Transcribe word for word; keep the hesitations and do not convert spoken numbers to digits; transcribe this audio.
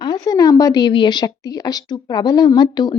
ಹಾಸನಾಂಬ ದೇವಿಯ ಶಕ್ತಿ ಅಷ್ಟು ಪ್ರಬಲ ಮತ್ತು.